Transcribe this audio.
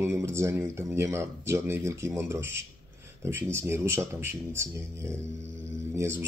Rdzeniu i tam nie ma żadnej wielkiej mądrości. Tam się nic nie rusza, tam się nic nie zużywa.